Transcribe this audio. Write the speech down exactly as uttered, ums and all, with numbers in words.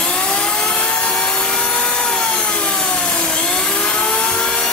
(no speech)